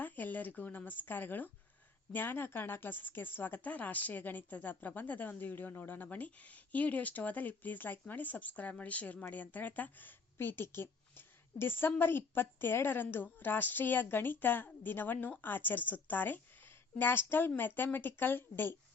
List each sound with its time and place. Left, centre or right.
0.0 s a woman's voice: left